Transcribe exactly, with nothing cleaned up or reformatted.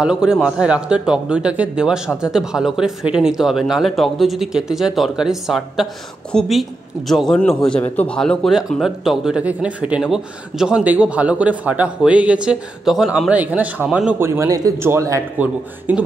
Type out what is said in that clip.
ভালো করে মাথায় রাখতে হয়, টক দইটাকে দেওয়ার সাথে সাথে ভালো করে ফেটে নিতে হবে, নাহলে টক দই যদি কেটে যায় তরকারির স্বাদটা খুবই জঘন্য হয়ে যাবে। তো ভালো করে আমরা টক দইটাকে এখানে ফেটে নেব। যখন দেখব ভালো করে ফাটা হয়ে গেছে তখন আমরা এখানে সামান্য পরিমাণে এতে জল অ্যাড করব। কিন্তু।